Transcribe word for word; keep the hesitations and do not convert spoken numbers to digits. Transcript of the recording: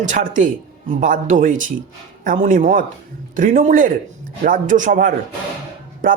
ছাড়তে বাধ্য হয়েছি, এমনই মত তৃণমূলের রাজ্যসভার।